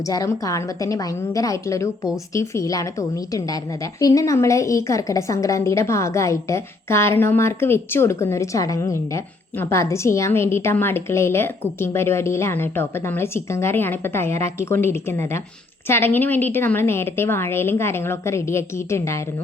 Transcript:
പൂജാറൂം കാണുമ്പോൾ തന്നെ ഭയങ്കരമായിട്ടുള്ളൊരു പോസിറ്റീവ് ഫീലാണ് തോന്നിയിട്ടുണ്ടായിരുന്നത്. പിന്നെ നമ്മൾ ഈ കർക്കിടക സംക്രാന്തിയുടെ ഭാഗമായിട്ട് കാരണവന്മാർക്ക് വെച്ച് കൊടുക്കുന്നൊരു ചടങ്ങുണ്ട്. അപ്പോൾ അത് ചെയ്യാൻ വേണ്ടിയിട്ട് അമ്മ അടുക്കളയിൽ കുക്കിംഗ് പരിപാടിയിലാണ് കേട്ടോ. അപ്പോൾ നമ്മൾ ചിക്കൻ കറിയാണ് ഇപ്പോൾ തയ്യാറാക്കിക്കൊണ്ടിരിക്കുന്നത്. ചടങ്ങിന് വേണ്ടിയിട്ട് നമ്മൾ നേരത്തെ വാഴയിലും കാര്യങ്ങളൊക്കെ റെഡിയാക്കിയിട്ടുണ്ടായിരുന്നു.